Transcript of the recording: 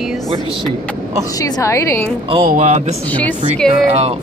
Where is she? Oh. She's hiding. Oh wow, this is going to freak her out.